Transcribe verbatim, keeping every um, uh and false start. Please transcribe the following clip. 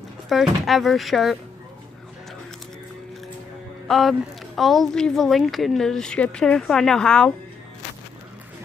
First ever shirt. Um, I'll leave a link in the description if I know how.